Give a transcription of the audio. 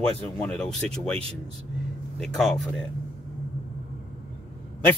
Wasn't one of those situations that called for that. They